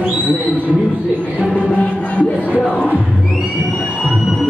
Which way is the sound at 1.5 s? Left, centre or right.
Left.